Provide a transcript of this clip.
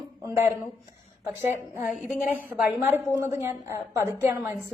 ഉണ്ടായിരുന്നു. പക്ഷെ ഇതിങ്ങനെ വഴിമാറി പോകുന്നത് ഞാൻ പതുക്കെയാണ്.